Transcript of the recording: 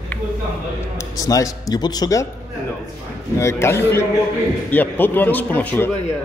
It's nice. You put sugar? No. Can you please? Yeah, put one spoon of sugar.